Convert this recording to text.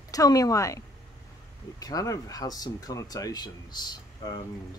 Tell me why. It kind of has some connotations, and